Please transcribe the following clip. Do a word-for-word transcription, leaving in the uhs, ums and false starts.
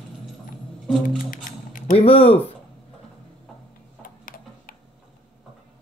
We move.